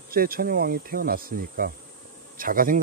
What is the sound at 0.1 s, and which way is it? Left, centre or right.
Speech, right.